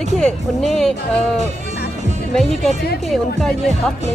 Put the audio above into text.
देखिए, उनने मैं ये कहती हूँ कि उनका ये हक नहीं।